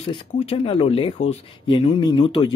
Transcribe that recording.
Escuchan a lo lejos y en un minuto.